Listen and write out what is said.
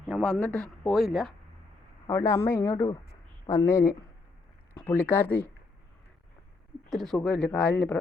ഞാൻ വന്നിട്ട് പോയില്ല. അവളുടെ അമ്മ ഇങ്ങോട്ട് വന്നേനെ. പുള്ളിക്കാരത്തി ഇത്തിരി സുഖമില്ല, കാലിന്.